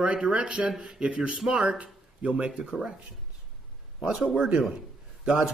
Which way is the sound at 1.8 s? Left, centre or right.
Right.